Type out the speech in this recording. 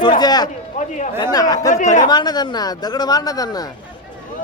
सुरज्या, त्यांना अक्कल खडे मार ना, त्यांना दगड मार ना त्यांना.